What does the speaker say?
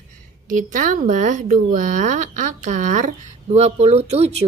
Ditambah 2 akar 27.